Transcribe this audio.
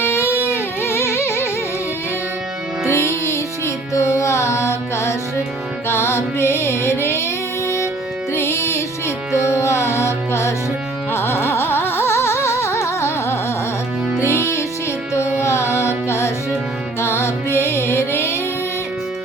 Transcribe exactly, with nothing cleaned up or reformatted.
তৃষিত আকাশ কাঁপে রে, তৃষিত আকাশ আ তৃষিত আকাশ কাঁপে রে।